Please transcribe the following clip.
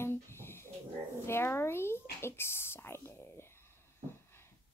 I'm very excited.